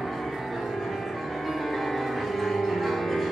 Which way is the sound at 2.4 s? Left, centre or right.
Centre.